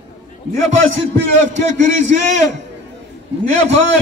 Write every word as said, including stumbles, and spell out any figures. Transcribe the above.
Ne basit bir öfke krizi, ne